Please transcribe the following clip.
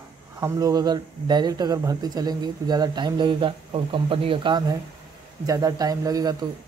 हम लोग अगर डायरेक्ट अगर भरते चलेंगे तो ज़्यादा टाइम लगेगा और कंपनी का काम है, ज़्यादा टाइम लगेगा तो।